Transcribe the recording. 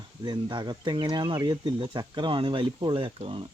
ഇതെന്തകത്തെങ്ങനെയാണെന്ന് അറിയത്തില്ല. ചക്രമാണ്, വലിപ്പമുള്ള ചക്രമാണ്.